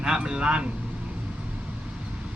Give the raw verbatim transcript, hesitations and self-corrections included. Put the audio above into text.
ฮะมันลั่น